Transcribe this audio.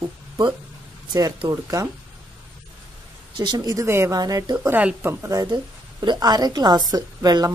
ഉപ്പ് ചേർത്ത് കൊടുക്കാം. ശേഷം ഇത് വേവാനായിട്ട് ഒരല്പം, അതായത് ഒരു അര ഗ്ലാസ് വെള്ളം.